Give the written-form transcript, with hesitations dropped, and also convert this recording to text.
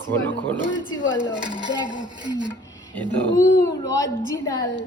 খোলো খোলো। খুলছি বলো, দেখো কি। এ তো গুড় অরিজিনাল।